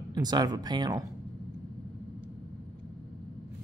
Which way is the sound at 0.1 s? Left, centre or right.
Centre.